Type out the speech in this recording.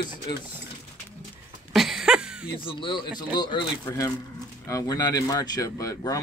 It's a little early for him. We're not in March yet, but we're almost.